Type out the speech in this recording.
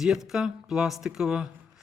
Розетка пластикова.